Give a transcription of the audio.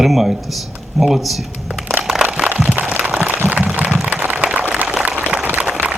Тримайтесь. Молодці.